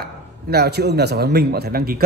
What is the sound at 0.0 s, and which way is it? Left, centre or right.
A man's voice, right.